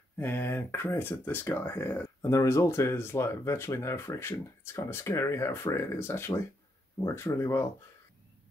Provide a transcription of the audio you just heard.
and created this guy here. And the result is like virtually no friction. It's kind of scary how free it is actually. It works really well.